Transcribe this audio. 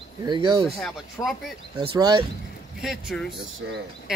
Here he goes. To have a trumpet. That's right. Pictures. Yes, sir.